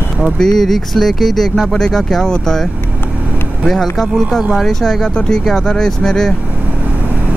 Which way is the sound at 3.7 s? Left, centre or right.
Centre.